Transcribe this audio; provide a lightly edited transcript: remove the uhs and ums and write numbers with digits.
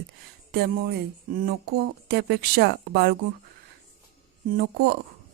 त्यामुळे नको त्यापेक्षा बाळगू नको.